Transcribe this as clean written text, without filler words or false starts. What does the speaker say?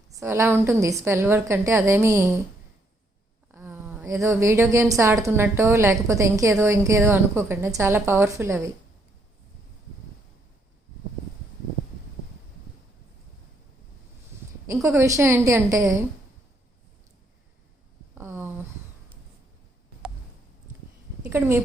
So అలా ఉంటుంది spell work అంటే. అదేమి ఏదో వీడియో గేమ్స్ ఆడుతున్నట్టో లేకపోతే ఇంకేదో ఇంకేదో అనుకోకండి, చాలా పవర్ఫుల్ అవి. ఇంకొక విషయం ఏంటి అంటే, ఇక్కడ మీ